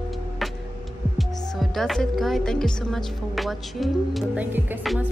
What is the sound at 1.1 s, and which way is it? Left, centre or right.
Speech, centre.